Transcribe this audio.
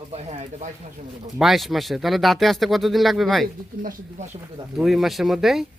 হ্যাঁ, এটা 22 মাসের মধ্যে। 22 মাসে। তাহলে দাঁতে আসতে কতদিন লাগবে ভাই? 2-3 মাসের, 2 মাসের মধ্যে দাঁতে। 2 মাসের মধ্যেই।